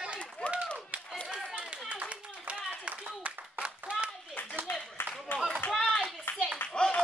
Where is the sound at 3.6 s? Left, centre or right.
Right.